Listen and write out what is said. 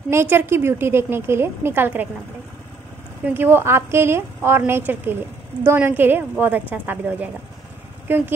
Nature की beauty देखने के लिए निकाल कर रखना पड़ेगा, क्योंकि वो आपके लिए और नेचर के लिए दोनों के लिए बहुत अच्छा साबित हो जाएगा। क्योंकि।